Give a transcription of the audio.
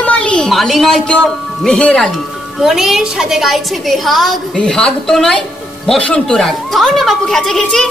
মালি। মালি নয় তো মেহের আলী। মনের সাথে গাইছে বেহাগ। বেহাগ তো নয়, বসন্ত রাগ। থাও না বাপু ঘেঁচা ঘেঁচি।